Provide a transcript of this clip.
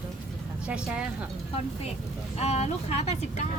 ใช่ใช่ค่ะ คอนเฟกลูกค้า 89